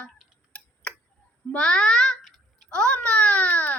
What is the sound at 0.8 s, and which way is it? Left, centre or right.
Tick-tock, centre.